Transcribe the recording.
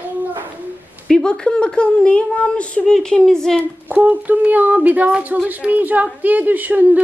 Bir bakın bakalım neyi varmış süpürgemizin. Korktum ya, bir daha çalışmayacak diye düşündüm.